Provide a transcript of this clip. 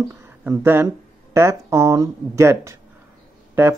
And then tap on get. Tap.